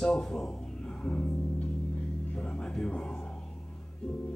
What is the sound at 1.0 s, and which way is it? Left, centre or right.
Music, left.